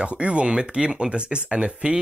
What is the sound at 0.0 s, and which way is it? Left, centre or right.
Speech, right.